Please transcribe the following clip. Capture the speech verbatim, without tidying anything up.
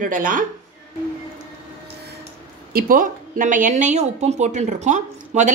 விடலாம். இப்போது நம்ம எண்ணெயும் உப்பும் போட்டுருக்கோம். முதல்ல.